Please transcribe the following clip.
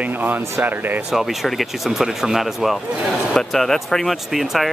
On Saturday, so I'll be sure to get you some footage from that as well. But that's pretty much the entire